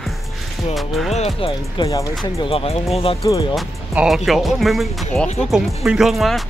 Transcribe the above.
Vừa bước ra cửa nhà vệ sinh kiểu gặp phải ông vô gia cư hiểu không? Ờ, kiểu mình ủa, cuối cùng bình thường mà.